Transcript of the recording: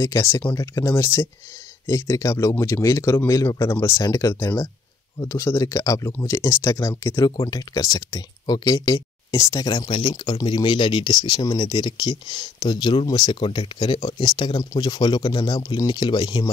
कैसे कांटेक्ट करना मेरे से, एक तरीका आप लोग मुझे मेल करो, मेल में अपना नंबर सेंड कर देना, और दूसरा तरीका आप लोग मुझे इंस्टाग्राम के थ्रू कांटेक्ट कर सकते हैं। ओके, इंस्टाग्राम का लिंक और मेरी mail ID description में मैंने दे रखी है, तो ज़रूर मुझसे कांटेक्ट करें। और इंस्टाग्राम पर मुझे फॉलो करना ना भूलें, निखिल भाई।